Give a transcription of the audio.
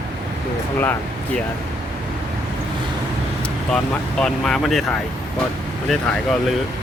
ดูข้างล่างเกียร์ ตอนมาไม่ได้ถ่ายก็ไม่ได้ถ่ายก็รื้อ